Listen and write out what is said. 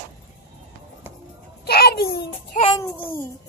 Candy, candy.